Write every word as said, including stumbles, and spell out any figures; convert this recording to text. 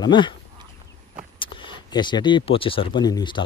एसियाटी पोचेसहरू पनि new style.